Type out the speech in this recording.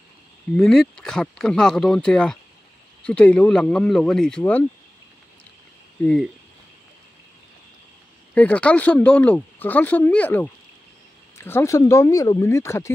Minute khat ka nghak dawn che a, chute i lo lang ngam lo a nih chuan ih hei ka kalsawn dawn lo, ka kalsawn miah lo, ka kalsawn dawn miah lo minute khat hi.